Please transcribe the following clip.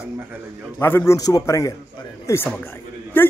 Maafe bi doon suba pare ngeen. Ay sama gaay.